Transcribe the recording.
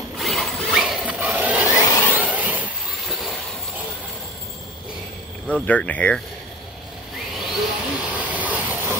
A little dirt in the hair.